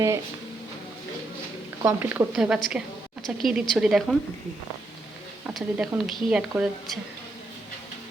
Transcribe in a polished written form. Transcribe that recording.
Complete করতে হবে আজকে। আচ্ছা, কী দিচ্ছ দিদি এখন? আচ্ছা দিদি এখন ঘি অ্যাড করে দিচ্ছে।